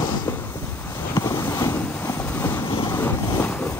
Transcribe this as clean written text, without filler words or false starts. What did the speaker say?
(no speech)